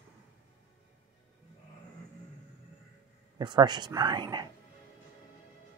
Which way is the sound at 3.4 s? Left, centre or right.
Centre.